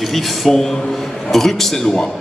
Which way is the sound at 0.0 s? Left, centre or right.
Centre.